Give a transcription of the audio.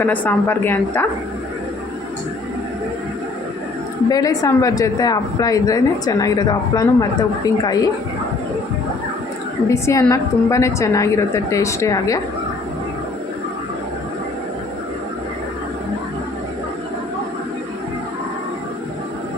ಸಾಂಬಾರಿಗೆ ಅಂತ. ಬೇಳೆ ಸಾಂಬಾರು ಜೊತೆ ಹಪ್ಪಳ ಇದ್ರೇ ಚೆನ್ನಾಗಿರೋದು. ಹಪ್ಪಳನೂ ಮತ್ತು ಉಪ್ಪಿನಕಾಯಿ ಬಿಸಿ ಅನ್ನಕ್ಕೆ ತುಂಬಾ ಚೆನ್ನಾಗಿರುತ್ತೆ ಟೇಸ್ಟಿ ಹಾಗೆ.